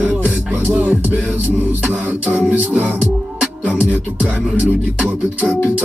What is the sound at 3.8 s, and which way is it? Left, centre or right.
Music, right.